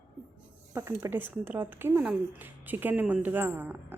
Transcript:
పక్కన పెట్టేసుకున్న తర్వాతకి మనం చికెన్ని ముందుగా.